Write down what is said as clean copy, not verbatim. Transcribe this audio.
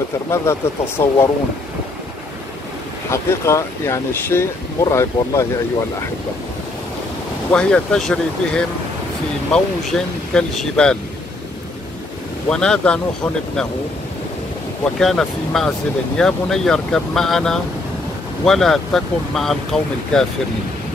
متر، ماذا تتصورون؟ حقيقة يعني شيء مرعب والله أيها الأحبة. وهي تجري بهم في موج كالجبال. ونادى نوح ابنه وكان في معزل: يا بني اركب معنا ولا تكن مع القوم الكافرين.